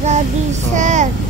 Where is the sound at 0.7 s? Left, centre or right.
Right.